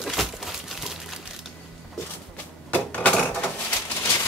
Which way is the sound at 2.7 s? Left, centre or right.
Left.